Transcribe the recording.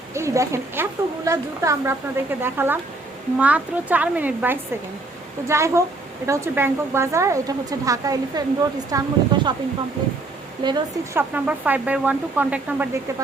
এই দেখেন এতগুলা জুতা আমরা আপনাদেরকে দেখালাম মাত্র 4 মিনিট 22 সেকেন্ড। তো যাই হোক, এটা হচ্ছে ব্যাংকক বাজার, এটা হচ্ছে Dhaka Elephant Road, Eastern Mallika shopping complex, level 6, shop number 5/12। Contact number দেখতে পাচ্ছেন।